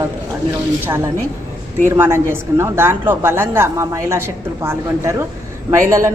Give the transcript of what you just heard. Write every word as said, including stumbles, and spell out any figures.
నిర్వహించాలని తీర్మానం చేసుకున్నాం. దాంట్లో బలంగా మా మహిళా శక్తులు పాల్గొంటారు. మహిళలను.